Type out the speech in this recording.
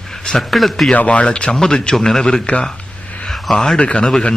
சக்களத்தியா வாழச் சம்மதிச்சோம் நினைவிருக்கா? ஆடு கனவு.